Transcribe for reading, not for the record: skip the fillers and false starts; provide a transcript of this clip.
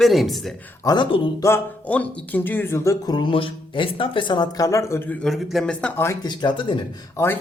Vereyim size. Anadolu'da 12. yüzyılda kurulmuş esnaf ve sanatkarlar örgütlenmesine Ahik Teşkilatı denir. Ahik.